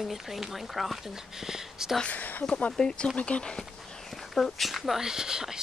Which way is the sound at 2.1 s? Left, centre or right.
Left.